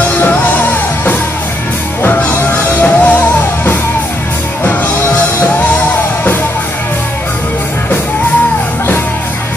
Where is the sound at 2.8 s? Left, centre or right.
Left.